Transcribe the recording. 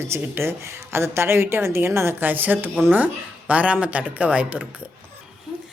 வச்சுக்கிட்டு அதை தடவிட்டே வந்தீங்கன்னா அந்த சேத்து புண்ணு வராமல் தடுக்க வாய்ப்பு இருக்குது.